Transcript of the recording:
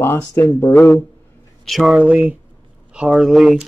Boston Brew, Charlie, Harley.